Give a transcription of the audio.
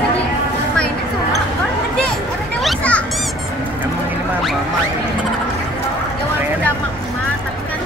Mainnya sama orang gede, orang dewasa. Emang ini mah mama ini. Ya walaupun udah emak-emak, tapi kan.